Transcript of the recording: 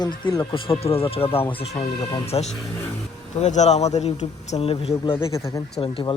কিন্তু 3,70,000 টাকা দাম আছে সোনালিকা 50। তবে যারা আমাদের ইউটিউব চ্যানেলের ভিডিওগুলো দেখে থাকেন, চ্যানেলটি ভালো।